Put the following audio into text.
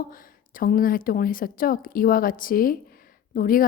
적는 활동을 했었죠. 이와 같이 놀이가.